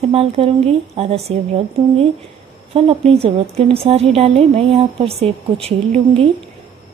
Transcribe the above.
इस्तेमाल करूँगी, आधा सेब रख दूँगी। फल अपनी ज़रूरत के अनुसार ही डालें। मैं यहाँ पर सेब को छील लूँगी।